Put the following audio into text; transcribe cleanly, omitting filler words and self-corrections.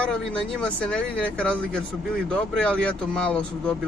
Parovi, na njima se ne vidi neka razlika jer su bili dobri, ali eto malo su dobili.